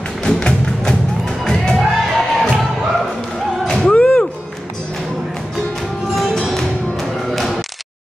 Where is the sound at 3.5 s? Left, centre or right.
Centre.